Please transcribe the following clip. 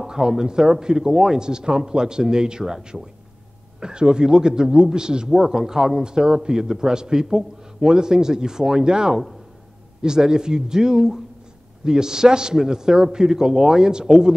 Outcome and therapeutic alliance is complex in nature, actually. So if you look at DeRubis's work on cognitive therapy of depressed people, one of the things that you find out is that if you do the assessment of therapeutic alliance over